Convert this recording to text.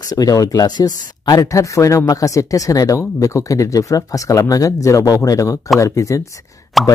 Without glasses. आरो third पइन्टआव माखासे test होनाय दङ, बेखौ केन्डिडेटफ्रा पास खालामनांगोन, जेराव बाव होनाय दङ कालार भिजन्स।